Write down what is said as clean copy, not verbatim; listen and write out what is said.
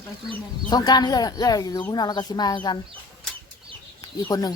สงกรานต์เอื้อยอยู่เมืองนอกแล้วก็สิมากัน อีกคนหนึ่ง